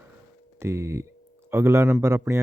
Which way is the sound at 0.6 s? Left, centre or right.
Centre.